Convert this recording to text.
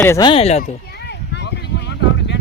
અરે શું તું?